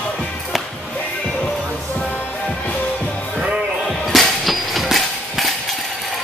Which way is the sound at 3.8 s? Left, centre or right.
Centre.